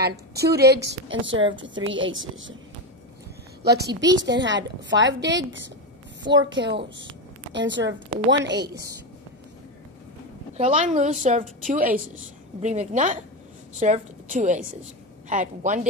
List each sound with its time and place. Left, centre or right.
0.0 s a woman's voice: right
3.6 s a woman's voice: right
6.3 s a woman's voice: centre
6.7 s a woman's voice: right
10.6 s a woman's voice: centre